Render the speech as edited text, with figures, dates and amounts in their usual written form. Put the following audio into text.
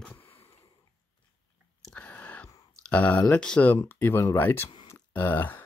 Let's even write.